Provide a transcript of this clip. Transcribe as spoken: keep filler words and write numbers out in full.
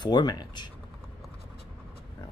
Four match.